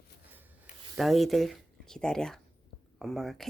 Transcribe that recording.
너희들 기다려. 엄마가.